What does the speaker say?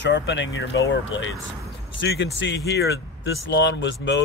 Sharpening your mower blades. So you can see here, this lawn was mowed.